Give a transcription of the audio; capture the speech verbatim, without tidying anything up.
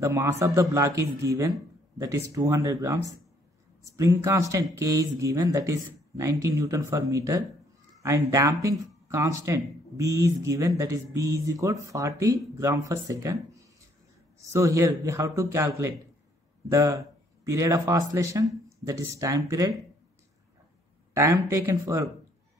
The mass of the block is given, that is two hundred grams. Spring constant K is given, that is ninety newton per meter, and damping constant B is given, that is B is equal to forty gram per second. So here we have to calculate the period of oscillation, that is time period, time taken for